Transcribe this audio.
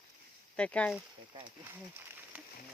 แต่ไกล ใกล้ๆ